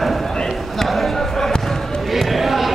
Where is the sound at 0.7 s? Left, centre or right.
Centre.